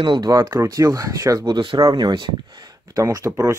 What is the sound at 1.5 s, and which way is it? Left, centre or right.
Speech, right.